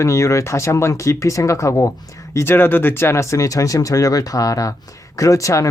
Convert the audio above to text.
이유를 다시 한번 깊이 생각하고 이제라도 늦지 않았으니 전심전력을 다하라. 그렇지 않으면.